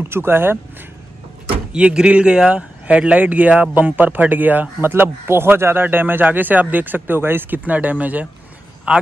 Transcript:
चुका है। ये ग्रिल गया, हेडलाइट गया, बम्पर फट गया, मतलब बहुत ज़्यादा डैमेज। आगे से आप देख सकते हो गाइस कितना डैमेज है।